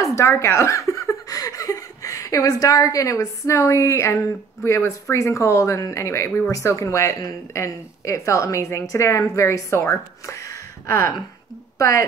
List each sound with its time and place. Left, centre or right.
0.0 s speech: left